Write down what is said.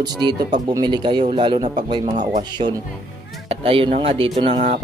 Dito pag bumili kayo, lalo na pag may mga okasyon. At ayun na nga, dito na nga ako.